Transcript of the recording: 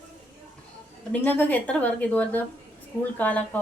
അപ്പം നിങ്ങൾക്കൊക്കെ എത്ര പേർക്ക് ഇതുപോലത്തെ സ്കൂൾ കാലമൊക്കെ?